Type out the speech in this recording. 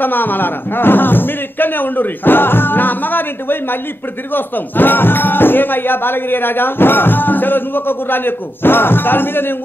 మామలారా మీరు ఇక్కడనే ఉండుర్రి, నా అమ్మగారింటికి పోయి మళ్ళీ ఇప్పుడు తిరిగి వస్తాం. ఏమయ్యా బాలగిరి రాజా, చలో నువ్వు ఒక గుర్రాన్ని ఎక్కు, దాని మీద నేను.